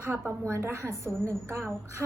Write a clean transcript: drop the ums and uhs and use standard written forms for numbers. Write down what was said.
ภาประมวลรหัส 019